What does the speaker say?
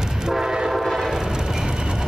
(no speech)